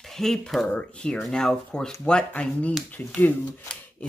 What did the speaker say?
paper here. Now, of course, what I need to do is